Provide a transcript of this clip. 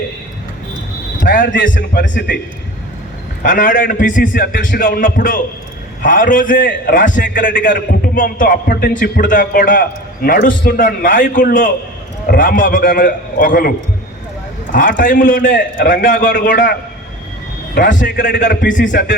తయారు చేసిన పరిస్థితి. ఆనాడు ఆయన పిసిసి అధ్యక్షుడిగా ఉన్నప్పుడు ఆ రోజే రాజశేఖర రెడ్డి గారి కుటుంబంతో అప్పటి నుంచి ఇప్పుడు దాకా కూడా నడుస్తున్న నాయకుల్లో రాంబాబు గారు ఒకరు. ఆ టైంలోనే రంగా గారు కూడా రాజశేఖర రెడ్డి గారు పిసిసి అధ్యక్షుడు.